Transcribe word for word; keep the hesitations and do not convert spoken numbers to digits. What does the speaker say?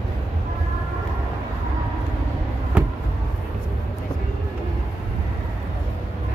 (no speech)